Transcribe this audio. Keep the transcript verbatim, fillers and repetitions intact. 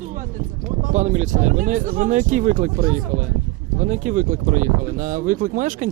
Пане міліціонер, ви на, ви на який виклик приїхали? Ви на який виклик приїхали? На виклик мешканців?